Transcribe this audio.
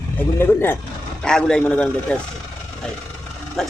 এগুলো এগুলো না টাকাগুলাই মনে করেন দেখতে।